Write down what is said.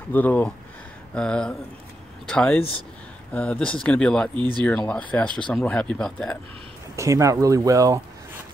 Little ties. This is going to be a lot easier and a lot faster, so I'm real happy about that. It came out really well.